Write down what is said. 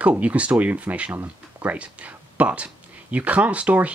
Cool, you can store your information on them. Great. But you can't store a